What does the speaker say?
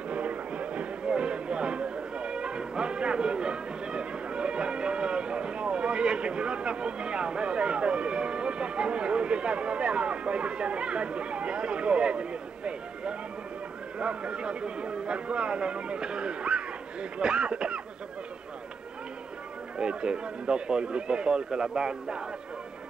Qua l'hanno messo lì, cosa posso fare? Vedete, dopo il gruppo folk, la banda.